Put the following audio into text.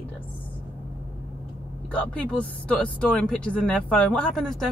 You got people storing pictures in their phone. What happened if their